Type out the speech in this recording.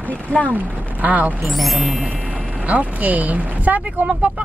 Wait lang. Ah, okay. Meron naman. Okay. Sabi ko, magpapa